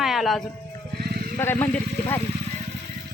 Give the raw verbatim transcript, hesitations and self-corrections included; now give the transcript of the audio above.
नाही आला अजून. बघा मंदिर किती भारी.